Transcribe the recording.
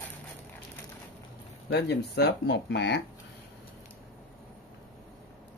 Lên dùm shop một mã.